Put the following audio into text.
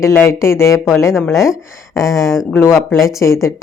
ഇതിലായിട്ട് ഇതേപോലെ നമ്മൾ glue apply ചെയ്തിട്ട്.